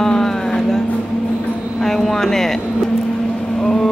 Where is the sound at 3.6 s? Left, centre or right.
Centre.